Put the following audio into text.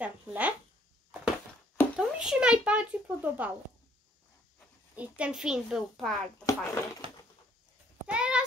Następne. To mi się najbardziej podobało. I ten film był bardzo fajny. Teraz